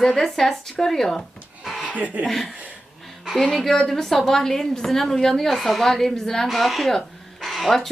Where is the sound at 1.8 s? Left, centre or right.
Right.